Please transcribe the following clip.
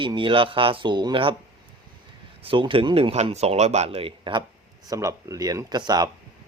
มีราคาสูงนะครับ สูงถึง 1,200 บาทเลยนะครับสำหรับเหรียญกระสาบ